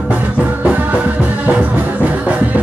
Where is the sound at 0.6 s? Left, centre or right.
Right.